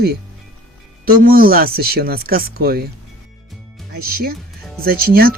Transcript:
Тому й ласощі у нас казкові. А ще зайченятко.